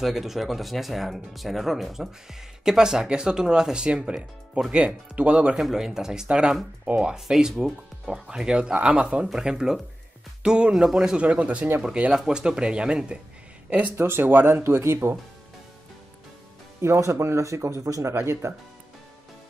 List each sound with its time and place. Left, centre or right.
0.0 s speech: centre
4.7 s speech: right
5.6 s speech: centre
11.1 s speech: right
12.1 s speech: centre
13.9 s speech: right
16.8 s speech: right